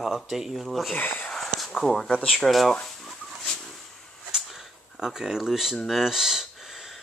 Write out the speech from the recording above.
I'll update you in a little bit. Cool, I got the strut out. Okay, loosen this.